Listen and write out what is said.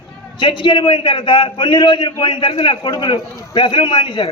చర్చికి వెళ్ళిపోయిన తర్వాత కొన్ని రోజులు పోయిన తర్వాత నా కొడుకులు వ్యసనం మానేశారు.